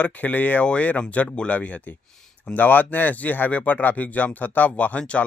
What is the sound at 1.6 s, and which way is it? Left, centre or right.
A man's voice, left.